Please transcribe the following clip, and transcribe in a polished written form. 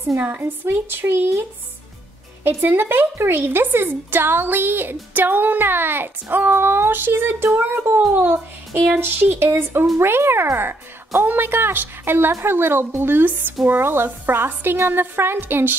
It's not in Sweet Treats. It's in the bakery. This is Dolly Donut. Oh, she's adorable. And she is rare. Oh my gosh, I love her little blue swirl of frosting on the front, and